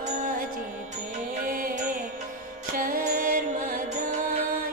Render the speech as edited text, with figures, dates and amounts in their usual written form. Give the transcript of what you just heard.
Shirvajite Sharmada.